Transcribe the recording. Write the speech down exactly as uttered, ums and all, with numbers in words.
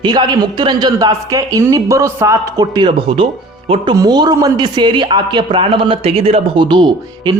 ಹೀಗಾಗಿ ಮುಕ್ತಿರಂಜನ್ ದಾಸ್ಗೆ ಇನ್ನಿಬ್ಬರು ಸಾಥ್ ಕೊಟ್ಟಿರಬಹುದು. ಒಟ್ಟು ಮೂರು ಮಂದಿ ಸೇರಿ ಆಕೆಯ ಪ್ರಾಣವನ್ನು ತೆಗೆದಿರಬಹುದು.